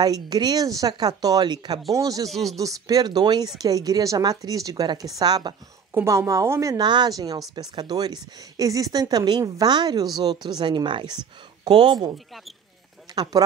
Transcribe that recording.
A Igreja Católica Bom Jesus dos Perdões, que é a igreja matriz de Guaraqueçaba, como uma homenagem aos pescadores, existem também vários outros animais, como a